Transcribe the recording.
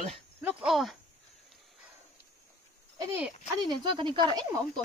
Lawk aw. Ani ani nen chuan kan inkar ah engmah awm tawh.